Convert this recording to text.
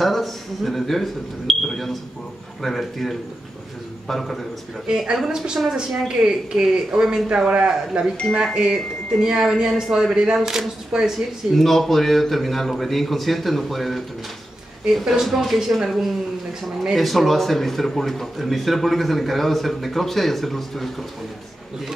Se les dio y se terminó, pero ya no se pudo revertir el paro cardiorrespiratorio. Algunas personas decían que obviamente ahora la víctima venía en estado de ebriedad. ¿Usted nos puede decir? Si... No podría determinarlo, venía inconsciente, no podría determinarlo. Pero supongo que hicieron algún examen médico. Eso lo hace el Ministerio Público. El Ministerio Público es el encargado de hacer necropsia y hacer los estudios correspondientes.